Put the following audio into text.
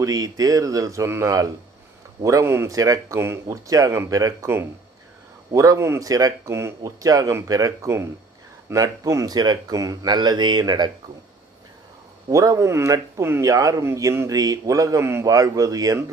கூறி தேறுதல் சொன்னால் உறவும் சிறக்கும் உற்சாகம் பிறக்கும். உறவும் சிறக்கும் உற்சாகம் பிறக்கும். நட்பும் சிறக்கும் நல்லதே நடக்கும். உறவும் நட்பும் யாரும் இன்றி உலகம் வாழ்வது என்று.